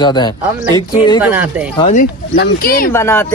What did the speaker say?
ज्यादा है। हम एक तो एक बनाते हैं। हाँ जी, नमकीन बनाते।